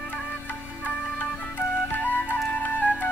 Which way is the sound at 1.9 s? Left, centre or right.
Left.